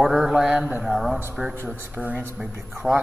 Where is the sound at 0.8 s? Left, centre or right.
Centre.